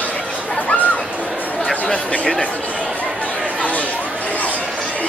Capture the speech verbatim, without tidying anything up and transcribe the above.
逆なしには切れないです。